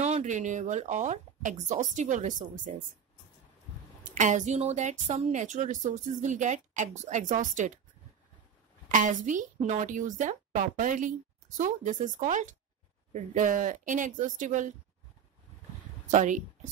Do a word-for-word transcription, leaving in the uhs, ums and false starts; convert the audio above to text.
Non-renewable or exhaustible resources. As you know that some natural resources will get ex- exhausted as we not use them properly. So this is called uh, inexhaustible. Sorry.